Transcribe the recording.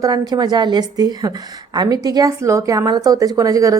तर आणखी मजा आली असती. आम्ही तिघे असलो की आम्हाला चौथ्याची कोणाची गरज.